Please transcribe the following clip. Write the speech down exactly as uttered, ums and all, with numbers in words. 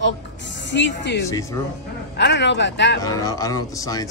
Oh, see-through. See-through? I don't know about that one. I don't know. I don't know what the science.